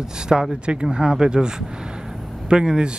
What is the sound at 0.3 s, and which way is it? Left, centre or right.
Speech, right.